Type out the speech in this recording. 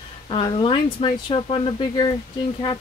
The lines might show up on the bigger jean cap.